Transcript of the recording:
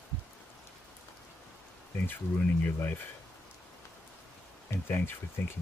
Thanks for ruining your life. And thanks for thinking.